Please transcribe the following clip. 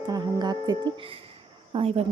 ಹಂಗಾಗ್ತೈತಿ. ಇವಾಗ.